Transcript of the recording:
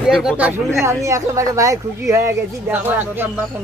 কথা শুনে আমি একেবারে ভাই খুশি হয়ে গেছি। দেখো।